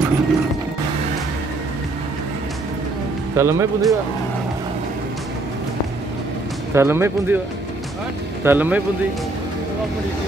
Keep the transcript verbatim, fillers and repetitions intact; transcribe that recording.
Daleme pundi, Pak? Daleme pundi, Pak? Daleme pundi?